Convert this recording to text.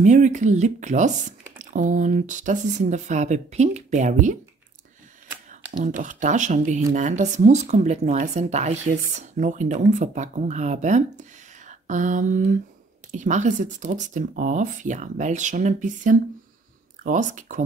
Miracle Lip Gloss und das ist in der Farbe Pinkberry. Und auch da schauen wir hinein. Das muss komplett neu sein, da ich es noch in der Umverpackung habe. Ich mache es jetzt trotzdem auf, ja, weil es schon ein bisschen rausgekommen